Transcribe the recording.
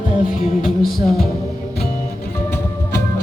Love you so.